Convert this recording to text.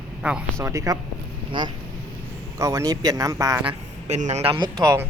อ้าวสวัสดีครับนะ ก็วันนี้เปลี่ยนน้ำปลานะ เป็นหนังดำมุกทอง